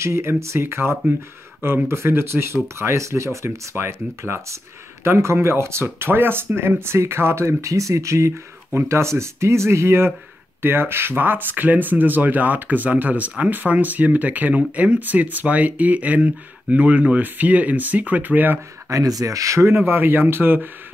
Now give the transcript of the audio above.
TCG-MC-Karten, befindet sich so preislich auf dem zweiten Platz. Dann kommen wir auch zur teuersten MC-Karte im TCG und das ist diese hier, der schwarz glänzende Soldat, Gesandter des Anfangs, hier mit der Kennung MC2EN004 in Secret Rare. Eine sehr schöne Variante.